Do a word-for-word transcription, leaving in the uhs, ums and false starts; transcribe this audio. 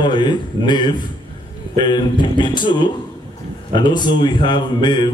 Nef and P P two, and also we have Maeve.